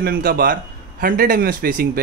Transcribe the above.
mm का बार 100 mm spacing पे।